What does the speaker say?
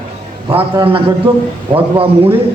ভাত রান্না করতো অথবা মুড়ি।